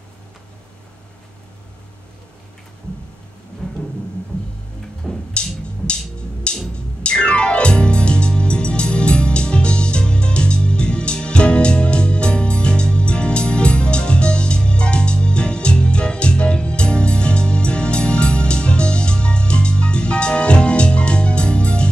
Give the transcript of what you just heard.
(no speech)